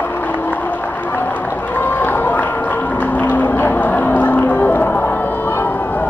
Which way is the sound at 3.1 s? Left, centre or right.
Left.